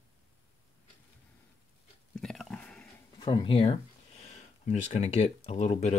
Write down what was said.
Now, from here, I'm just going to get a little bit